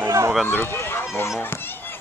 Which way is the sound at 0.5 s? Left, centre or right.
Left.